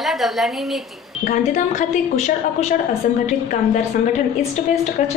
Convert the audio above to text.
દવલાની નીતિ. ગાંધીધામ ખાતે કુશળ અકુશળ અસંગઠિત કામદાર સંગઠન ઈસ્ટ વેસ્ટ કચ્છ.